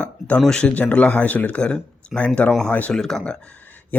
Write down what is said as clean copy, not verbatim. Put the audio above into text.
தனுஷ் ஜென்ரலாக ஹாய் சொல்லியிருக்காரு, நயன்தாராவும் ஹாய் சொல்லியிருக்காங்க.